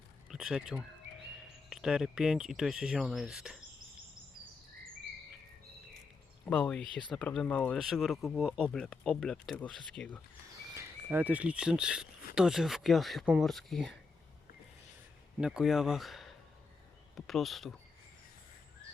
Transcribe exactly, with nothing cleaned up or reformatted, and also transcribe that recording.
Tu trzecią. Cztery, pięć i tu jeszcze zielona jest. Mało ich jest, naprawdę mało. Zeszłego roku było oblep, oblep tego wszystkiego. Ale też licząc to, że w Kujawach Pomorskich, na Kujawach po prostu.